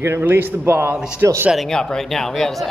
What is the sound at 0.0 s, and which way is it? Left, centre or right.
A man's voice, right.